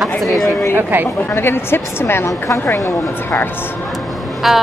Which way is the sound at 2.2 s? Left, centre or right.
Left.